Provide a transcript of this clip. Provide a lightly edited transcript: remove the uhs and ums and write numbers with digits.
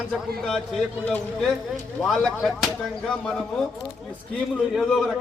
చేయకుండా చేయకుండా ఉంటే వాళ్ళ ఖచ్చితంగా మనము ఈ స్కీములు ఏదో ఒక.